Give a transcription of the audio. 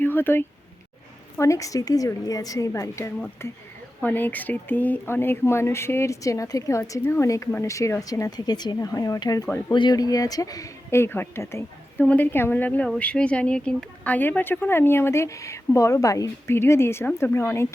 হতোই। অনেক স্মৃতি জড়িয়ে আছে এই বাড়িটার মধ্যে, অনেক স্মৃতি, অনেক মানুষের চেনা থেকে অচেনা, অনেক মানুষের অচেনা থেকে চেনা হয়ে ওঠার গল্প জড়িয়ে আছে এই ঘরটাতেই। তোমাদের কেমন লাগলো অবশ্যই জানিও। কিন্তু আগেরবার যখন আমি আমাদের বড় বাড়ির ভিডিও দিয়েছিলাম, তোমরা অনেক।